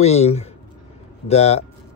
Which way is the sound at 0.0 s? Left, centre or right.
Left.